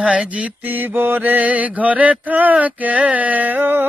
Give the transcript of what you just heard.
জিতিবরে ঘরে থাকে।